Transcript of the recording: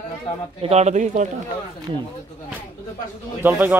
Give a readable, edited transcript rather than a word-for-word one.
এই কালারটা দেখি, কালারটা জলপাই।